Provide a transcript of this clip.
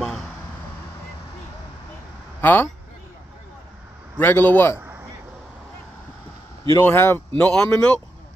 Huh? Regular what? You don't have no almond milk?